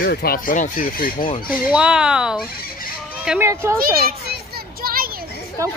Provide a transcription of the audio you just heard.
Triceratops, but I don't see the three horns. Wow. Come here closer. T-Rex is a giant. Come.